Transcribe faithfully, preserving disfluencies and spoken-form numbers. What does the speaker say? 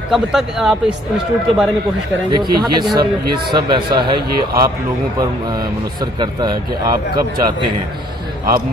कब तक आप इस इंस्टीट्यूट के बारे में कोशिश करेंगे? देखिए, ये सब ये सब ऐसा है, ये आप लोगों पर मुनहसर करता है कि आप कब चाहते हैं। आप।